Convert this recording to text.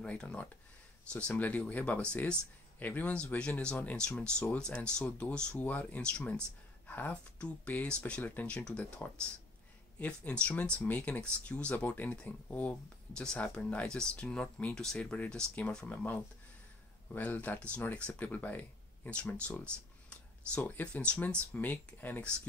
Right or not. So similarly over here, Baba says, everyone's vision is on instrument souls, and so those who are instruments have to pay special attention to their thoughts. If instruments make an excuse about anything, oh, it just happened, I just did not mean to say it, but it just came out from my mouth, well, that is not acceptable by instrument souls. So if instruments make an excuse